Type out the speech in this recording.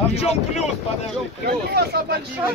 В чем плюс? Подожди. Колеса большие.